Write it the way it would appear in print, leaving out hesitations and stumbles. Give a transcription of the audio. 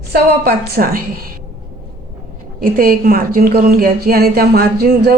5.25चा आहे. इथे एक मार्जिन करून घ्यायची आणि त्या मार्जिन जवळ.